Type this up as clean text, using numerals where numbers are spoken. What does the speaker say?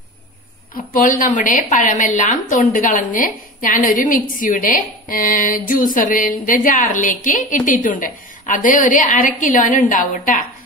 അപ്പോൾ നമ്മുടെ പഴമെല്ലാം തൊണ്ട് കളഞ്ഞ് ഞാനൊരു മിക്സിയുടെ ജ്യൂസറിന്റെ ജാറിലേക്ക് ഇട്ടിട്ടുണ്ട്. അത് ഒരു 1/2 കിലോനുണ്ടാവും കേട്ടാ.